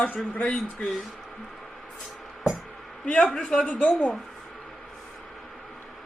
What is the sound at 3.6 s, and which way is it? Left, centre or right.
Speech, left.